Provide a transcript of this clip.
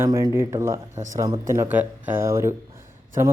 വേണ്ടിയിട്ടുള്ള ശ്രമത്തിനൊക്കെ ഒരു ശ്രമം.